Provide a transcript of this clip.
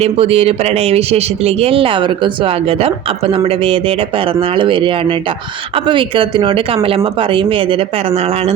പുതിയൊരു പ്രണയവിശേഷത്തിലേക്ക് എല്ലാവർക്കും സ്വാഗതം. അപ്പോൾ നമ്മുടെ വേദയുടെ പിറന്നാൾ വരികയാണ് കേട്ടോ. അപ്പോൾ വിക്രത്തിനോട് കമലമ്മ പറയും വേദയുടെ പിറന്നാളാണ്,